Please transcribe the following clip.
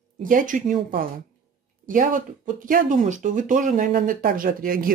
Я чуть не упала. Я думаю, что вы тоже, наверное, так же отреагировали.